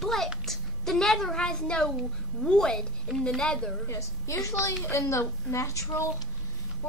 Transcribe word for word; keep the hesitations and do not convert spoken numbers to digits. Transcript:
But the Nether has no wood in the Nether. Yes. Usually in the natural